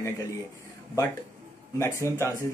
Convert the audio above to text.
के लिए, but maximum chances.